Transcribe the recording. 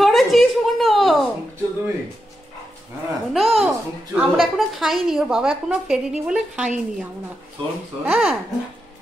করেছিস মনো? তুমি মনো, আমরা এখনো খাইনি, ওর বাবা এখনো ফেরেনি বলে খাইনি আমরা। হ্যাঁ।